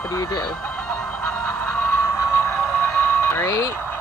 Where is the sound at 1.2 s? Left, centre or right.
Centre.